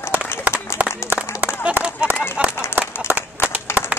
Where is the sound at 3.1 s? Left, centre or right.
Right.